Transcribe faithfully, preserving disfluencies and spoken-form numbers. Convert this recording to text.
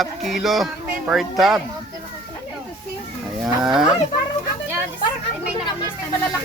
Half kilo per tub. Ayan. Parang ang gulo naman.